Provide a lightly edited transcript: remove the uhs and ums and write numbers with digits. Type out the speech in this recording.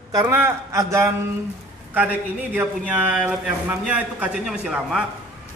Karena Agan Kadek ini dia punya helm R6-nya itu kacanya masih lama.